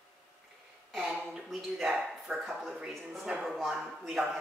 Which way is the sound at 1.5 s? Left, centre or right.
Centre.